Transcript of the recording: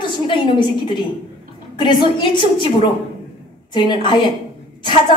좋습니까 이놈의 새끼들이. 그래서 2층 집으로 저희는 아예 찾아.